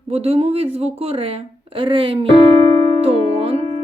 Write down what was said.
Будуємо від звуку ре. Ре, мі, тон.